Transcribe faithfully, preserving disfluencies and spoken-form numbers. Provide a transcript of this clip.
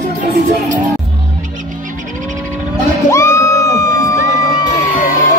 I go by the name of Mister.